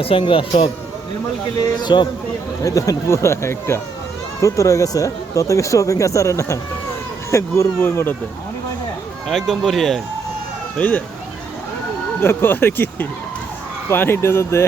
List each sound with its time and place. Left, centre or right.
0.2 s speech: left
1.8 s a man's voice: left
2.6 s speech: left
9.3 s speech: centre
10.8 s speech: left
12.2 s speech: left